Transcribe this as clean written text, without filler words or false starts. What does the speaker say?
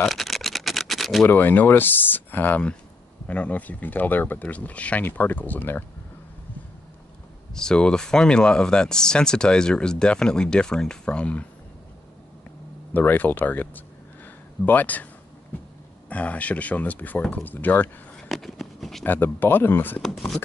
What do I notice? I don't know if you can tell there, but there's little shiny particles in there. So the formula of that sensitizer is definitely different from the rifle targets. But I should have shown this before I closed the jar. At the bottom of it, look